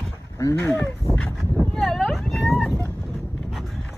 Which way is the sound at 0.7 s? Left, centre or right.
Left.